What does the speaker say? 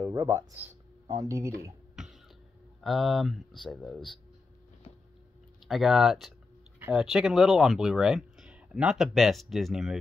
Robots on DVD. Save those. I got Chicken Little on Blu-ray. Not the best Disney movie.